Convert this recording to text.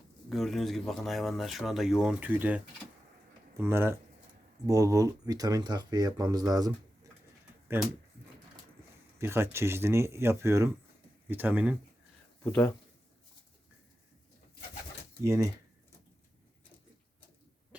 Gördüğünüz gibi bakın hayvanlar şu anda yoğun tüyde. Bunlara bol bol vitamin takviye yapmamız lazım. Ben birkaç çeşidini yapıyorum vitaminin. Bu da yeni.